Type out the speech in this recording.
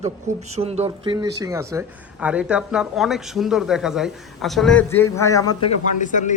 খুব সুন্দর ফিনিশিং আছে, আর এটা আপনার অনেক সুন্দর দেখা যায়। আসলে যেই ভাই আমার থেকে ফার্নিচার নিয়ে